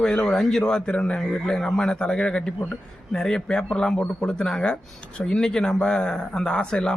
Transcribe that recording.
வயதில் ஒரு 5 ரூபா திருடினேன் எங்கள் வீட்டில். எங்கள் அம்மா என்ன தலைகீழ கட்டி போட்டு நிறைய பேப்பர்லாம் போட்டு கொளுத்துனாங்க. ஸோ இன்றைக்கி நம்ம அந்த ஆசையெல்லாம்.